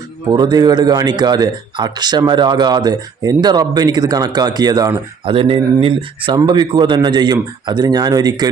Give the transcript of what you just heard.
പൊറുതികേട് കാണിക്കാതെ, അക്ഷമരാകാതെ, എന്റെ റബ്ബ് എനിക്കിത് കണക്കാക്കിയതാണ്, അതെന്നിൽ സംഭവിക്കുക തന്നെ ചെയ്യും, അതിന് ഞാൻ ഒരിക്കലും.